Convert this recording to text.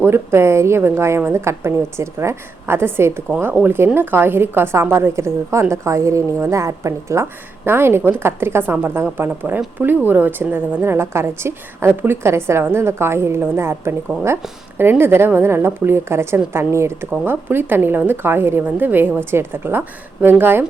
ஒரு பெரிய வெங்காயம் வந்து கட் பண்ணி வச்சுருக்கிறேன், அதை சேர்த்துக்கோங்க. உங்களுக்கு என்ன காய்கறி சாம்பார் வைக்கிறதுக்கு இருக்கோ அந்த காய்கறியை நீங்கள் வந்து ஆட் பண்ணிக்கலாம். நான் இன்றைக்கி வந்து கத்திரிக்காய் சாம்பார் தாங்க பண்ண போகிறேன். புளி ஊற வச்சுருந்ததை வந்து நல்லா கரைச்சி அந்த புளி கரைசலை வந்து அந்த காய்கறியில் வந்து ஆட் பண்ணிக்கோங்க. 2 தடவை வந்து நல்லா புளியை கரைச்சி அந்த தண்ணியை எடுத்துக்கோங்க. புளி தண்ணியில் வந்து காய்கறியை வந்து வேக வச்சு எடுத்துக்கலாம். வெங்காயம்,